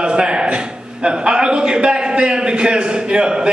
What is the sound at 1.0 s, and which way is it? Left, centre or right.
A man's voice, right.